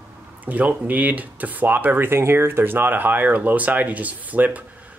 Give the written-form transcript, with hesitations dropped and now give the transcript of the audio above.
You don't need to flop everything here. There's not a high or a low side. You just flip.